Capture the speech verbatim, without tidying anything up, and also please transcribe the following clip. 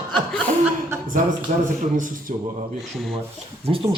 Зараз, зараз я принесу з цього, а якщо немає. Зміст в тому,